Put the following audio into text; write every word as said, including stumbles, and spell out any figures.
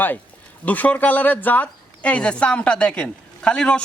ভাই ধূসর কালারের জাত, এই যে চামটা দেখেন, খালি রস।